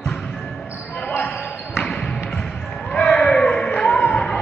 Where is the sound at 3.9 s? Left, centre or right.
Left.